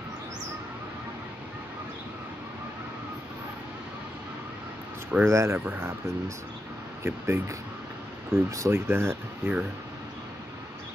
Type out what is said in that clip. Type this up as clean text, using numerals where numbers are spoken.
It's rare that ever happens. Get big groups like that here.